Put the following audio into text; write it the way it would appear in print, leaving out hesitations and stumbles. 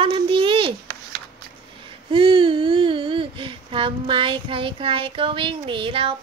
ทันที ฮือทำไมใครๆก็วิ่งหนีเรา